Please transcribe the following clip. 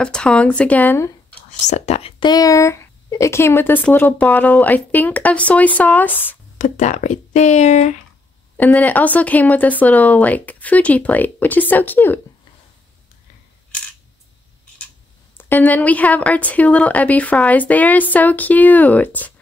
of tongs again. Set that there. It came with this little bottle, I think, of soy sauce. Put that right there. And then it also came with this little, like, Fuji plate, which is so cute. And then we have our two little Ebi fries. They are so cute.